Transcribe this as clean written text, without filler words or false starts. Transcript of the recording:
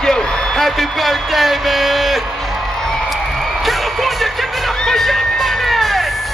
You. Happy birthday, man. California, give it up for Young Money!